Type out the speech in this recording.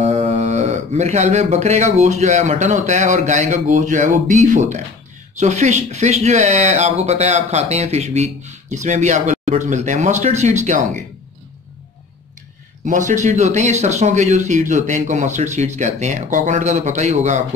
मेरे ख्याल में बकरे का गोश्त जो है मटन होता है और गाय का गोश्त जो है वो बीफ होता है। सो फिश जो है आपको पता है, आप खाते हैं फिश भी, इसमें भी आपको लिपिड्स मिलते हैं। मस्टर्ड सीड्स क्या होंगे? मस्टर्ड सीड्स होते हैं ये सरसों के जो सीड्स होते हैं, इनको मस्टर्ड सीड्स कहते हैं। कोकोनट का तो पता ही होगा आपको।